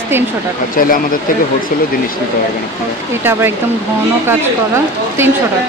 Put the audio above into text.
300 টাকা। আর চাইলে আমাদের থেকে হোলসেলও জিনিস নিতে পারবেন আপনারা। এটা আবার একদম ঘন কাজ করা, 300 টাকা।